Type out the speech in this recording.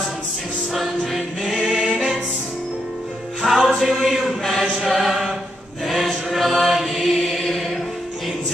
600 minutes. How do you measure a year? In